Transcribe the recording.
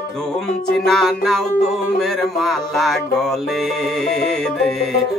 দুম চিনা নাও দুমের মালা গলে রে।